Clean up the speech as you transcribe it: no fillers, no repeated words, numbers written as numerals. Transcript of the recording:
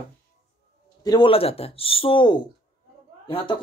फिर बोला जाता है सो, यहां तक।